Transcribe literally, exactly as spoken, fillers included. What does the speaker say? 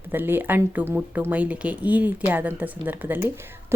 ಅಂಟು ಮುಟ್ಟು ಮೈಲಿಗೆ ಈ ರೀತಿ ಆದಂಥ ಸಂದರ್ಭದಲ್ಲಿ.